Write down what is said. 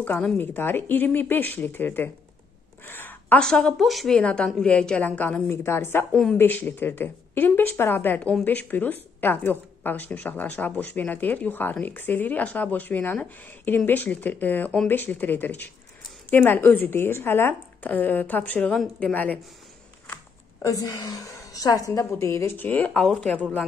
Qanın miqdarı 25 litrdir. Aşağı boş venadan ürəyə gələn qanın miqdarı isə 15 litrdir. 25 bərabərdir 15 plus, ya yox, bağışlayın uşaqlar, aşağı boş vena deyir, yuxarını x eləyirik, aşağı boş venanı 25 litr, 15 litr edirik. Deməli, özü deyir, hələ tapşırığın deməli, özü şərtində bu deyilir ki, aortaya vurulan